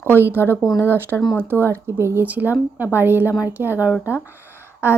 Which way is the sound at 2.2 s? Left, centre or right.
Right.